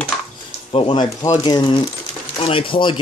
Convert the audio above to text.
But when I plug in